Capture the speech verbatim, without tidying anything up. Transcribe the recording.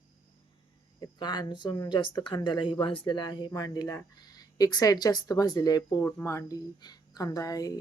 इतका अजून जास्त खांद्यालाही भाजलेला आहे, मांडीला एक साईड जास्त भाजलेली आहे, पोट, मांडी, खांदा आहे.